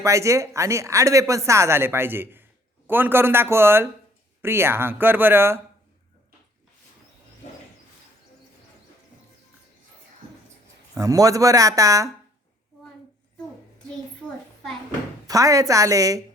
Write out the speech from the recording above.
पाहिजे आणि आडवे पण सहा झाले पाहिजे. कोण करून दाखवल? प्रिया. हां, कर बरं. हं, मोज बरं आता. 1, 2, 3, 4, 5. फायच आले.